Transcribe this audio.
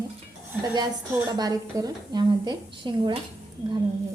आता गॅस थोडा बारीक करून यामध्ये शिंगोळा घालून घेऊ.